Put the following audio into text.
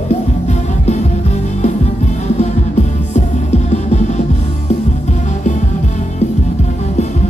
(no speech)